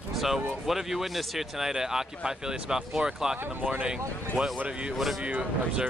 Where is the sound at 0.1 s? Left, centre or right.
Centre.